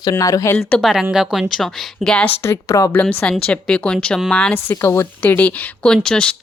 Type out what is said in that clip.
Health పరంగా కొంచెం gastric problems అని చెప్పి, కొంచెం మానసిక ఒత్తిడి, కొంచెం.